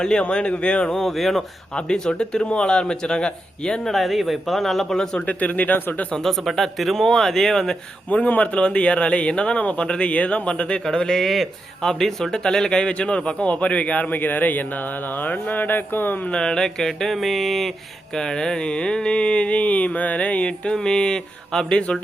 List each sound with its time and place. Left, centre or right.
0.0 s a man's voice: left
0.9 s speech: centre
1.7 s a man's voice: left
3.8 s speech: centre
5.2 s speech: left
6.1 s speech: centre
8.1 s a man's voice: left
10.8 s a man's voice: centre; by 16.1 s left
16.3 s speech: centre
18.1 s a man's voice: centre
20.7 s a man's voice: centre